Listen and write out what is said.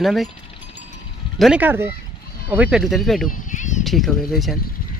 ना भाई, दोनों कर दे, वो भी पेडू ते भी पेडू। ठीक हो गया भाईजान।